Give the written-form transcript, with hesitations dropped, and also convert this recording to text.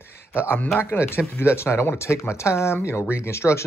I'm not going to attempt to do that tonight. I want to take my time, you know, read the instructions.